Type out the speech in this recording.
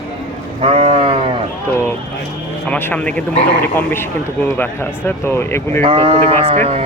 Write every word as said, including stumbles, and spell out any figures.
তো আমার সামনে কিন্তু মোটামুটি কম বেশি কিন্তু গরু রাখা আছে, তো এগুলির তথ্য দেবো আজকে।